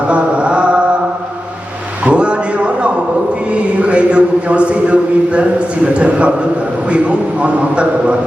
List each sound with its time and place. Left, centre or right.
0.1 s chant: right
2.0 s a sound: right
3.5 s a man's voice: right